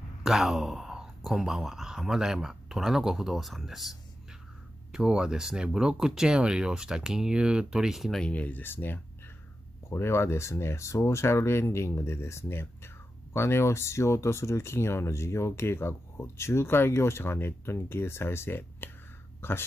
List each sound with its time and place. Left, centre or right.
0.2 s speech: centre
8.2 s speech: centre